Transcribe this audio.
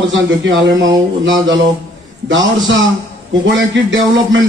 वर्सां जोकीम आलेमांव ना जालो, 10 वर्सां कुंकळ्यां कितें डेवलपमेंट.